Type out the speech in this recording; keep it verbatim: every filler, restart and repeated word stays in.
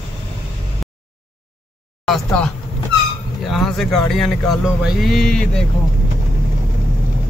रास्ता, यहाँ से गाड़ियाँ निकालो भाई। देखो।